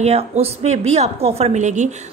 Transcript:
है उसमें भी आपको ऑफ़र मिलेगी।